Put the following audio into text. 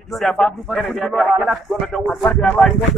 CFA, ene weeɓe haala, kono taw woni weeɓaani.